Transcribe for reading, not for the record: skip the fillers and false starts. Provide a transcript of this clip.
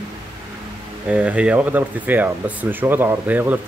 هي واخده ارتفاع بس مش واخده عرض، هي واخده.